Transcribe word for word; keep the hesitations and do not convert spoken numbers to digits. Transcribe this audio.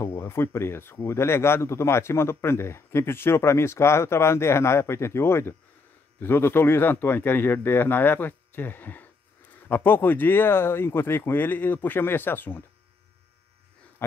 Rua, eu fui preso. O delegado, o doutor Martins, mandou prender. Quem tirou para mim esse carro, eu trabalhava no D R na época, oitenta e oito, o doutor Luiz Antônio, que era engenheiro D R na época. Há poucos dias eu encontrei com ele e eu puxei esse assunto.